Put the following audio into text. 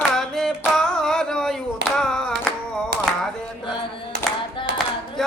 ને પાર ઉતારો. હરે કૃષ્ણ. રાધા.